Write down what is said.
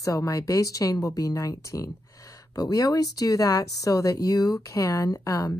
So my base chain will be 19. But we always do that so that you can